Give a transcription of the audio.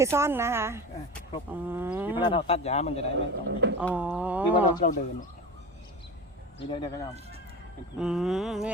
คือซ่อนนะคะ ครบ อ๋อ ที่เวลาเราตัดหญ้ามันจะได้ไม่ต้องไป อ๋อ หรือว่าเราเดินเนี่ยเดี๋ยวก็จะเป็น อืม